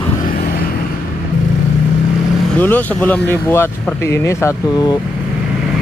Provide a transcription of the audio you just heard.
Dulu sebelum dibuat seperti ini, satu